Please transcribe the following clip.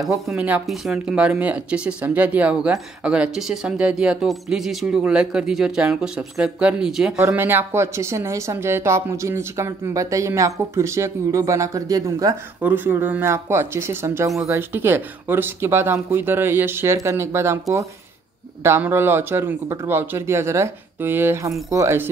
I hope कि मैंने आपको इस इवेंट के बारे में अच्छे से समझा दिया होगा। अगर अच्छे से समझा दिया तो प्लीज़ इस वीडियो को लाइक कर दीजिए और चैनल को सब्सक्राइब कर लीजिए। और मैंने आपको अच्छे से नहीं समझाया तो आप मुझे नीचे कमेंट में बताइए, मैं आपको फिर से एक वीडियो बना कर दे दूंगा और उस वीडियो में आपको अच्छे से समझाऊंगा गाइस, ठीक है। और उसके बाद हमको इधर ये शेयर करने के बाद हमको डायमंड वाला voucher, incubator voucher दिया जा रहा है, तो ये हमको ऐसे।